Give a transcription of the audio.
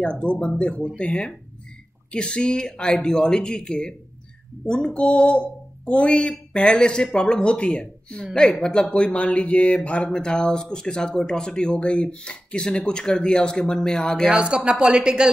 या दो बंदे होते हैं किसी आइडियोलॉजी के, उनको कोई पहले से प्रॉब्लम होती है, राइट? मतलब कोई मान लीजिए भारत में था, उसके साथ कोई एट्रोसिटी हो गई, किसी ने कुछ कर दिया, उसके मन में आ गया, उसको अपना पॉलिटिकल।